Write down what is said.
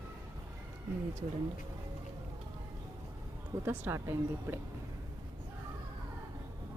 ఇది చూడండి, పూత స్టార్ట్ అయింది ఇప్పుడే.